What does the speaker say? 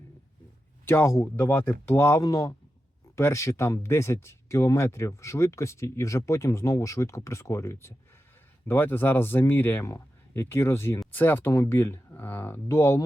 Тягу давати плавно перші там 10 кілометрів швидкості і вже потім знову швидко прискорюється. Давайте зараз заміряємо, який розгін. Це автомобіль Dual.